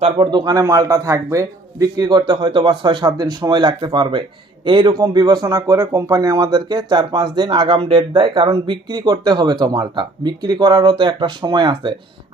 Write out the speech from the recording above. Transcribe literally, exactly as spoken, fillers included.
তারপর দোকানে মালটা থাকবে, বিক্রি করতে হয়তো বা ছয় সাত দিন সময় লাগতে পারবে। এইরকম বিবেচনা করে কোম্পানি আমাদেরকে চার পাঁচ দিন আগাম ডেট দেয়, কারণ বিক্রি করতে হবে তো মালটা, বিক্রি করারও তো একটা সময় আছে।